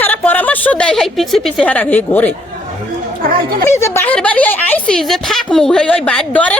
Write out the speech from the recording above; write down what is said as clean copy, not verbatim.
হেরা পরামর্শ দেয়, হেই পিছে পিছে হেরা হে ঘোরে। আমি যে বাহের বাড়ি আইছি যে থাকমু, হেই ওই বাইর ডরে।